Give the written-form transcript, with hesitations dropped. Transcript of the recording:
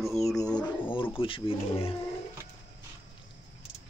और कुछ भी नहीं है।